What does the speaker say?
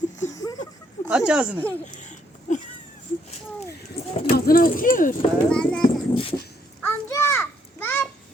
Aç ağzını. Ağzını açıyor. Bana da. Amca ver.